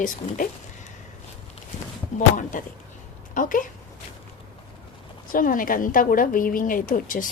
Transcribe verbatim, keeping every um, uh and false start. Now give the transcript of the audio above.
చేసుకుంటే బాగుంటుంది. Okay, so మనకంతా కూడా వీవింగ్ అయితే వచ్చేస్తుంది.